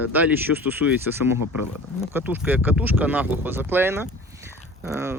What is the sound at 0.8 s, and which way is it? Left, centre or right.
Speech, left.